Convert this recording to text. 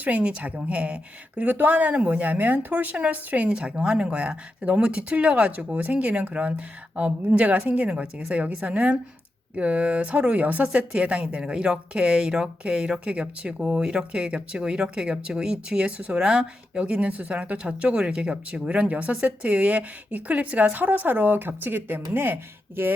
Strain이 작용해. 그리고 또 하나는 뭐냐면 torsional strain이 작용하는 거야. 너무 뒤틀려 가지고 생기는 그런 문제가 생기는 거지. 그래서 여기서는 서로 여섯 세트에 해당이 되는 거야. 이렇게 이렇게 이렇게 겹치고 이렇게 겹치고 이렇게 겹치고 이 뒤에 수소랑 여기 있는 수소랑 또 저쪽으로 이렇게 겹치고 이런 여섯 세트의 eclipse가 서로 서로 겹치기 때문에 이게.